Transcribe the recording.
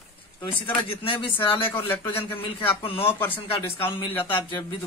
तो इसी तरह जितने भी सेरालेक और लैक्टोजन के मिल्क है आपको 9% का डिस्काउंट मिल जाता है। आप जब भी।